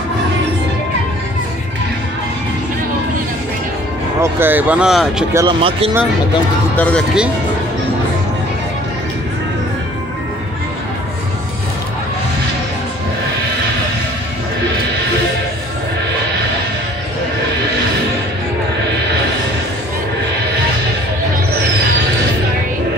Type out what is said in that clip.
Ok, van a chequear la máquina. Me tengo que quitar de aquí.